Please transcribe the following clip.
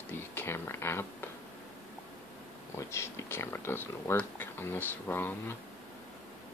The camera app, which the camera doesn't work on this ROM.